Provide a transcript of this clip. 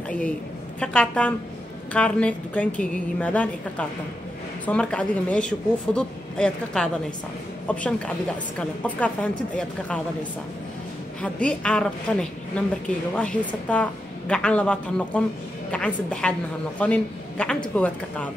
Ayay ka qaataan, qaarna dukaankayga yimaadaan ay ka qaataan. Soo marka adiga meesha kuu fudud ayaad ka qaadanaysaa, optionka adiga iskale, qofkaa fahantid ayaad ka qaadanaysaa. Haddii aa rabtane nambarkayga waa haysataa. Gacan labaad ha noqon, gacan saddexaadna ha noqonin, gacanta koowaad ka qaado.